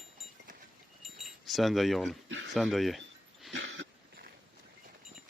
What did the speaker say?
Sen de ye oğlum. Sen de ye.